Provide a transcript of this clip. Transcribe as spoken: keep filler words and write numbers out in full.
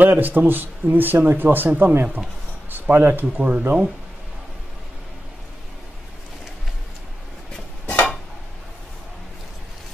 Galera, estamos iniciando aqui o assentamento. Espalha aqui o cordão.